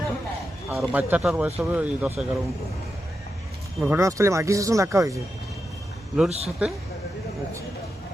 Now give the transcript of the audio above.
আর বাচ্চাটার বয়স হবে ওই 10-11 মতো। ঘটনাস্থলে কিসের সঙ্গে ধাক্কা হয়েছে? লরির সাথে। আচ্ছা।